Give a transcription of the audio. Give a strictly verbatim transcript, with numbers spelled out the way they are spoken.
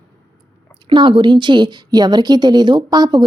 నా గురించి ఎవరికీ తెలీదు, పాప.